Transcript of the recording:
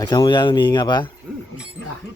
Ay, kamo dyan, humihinga pa?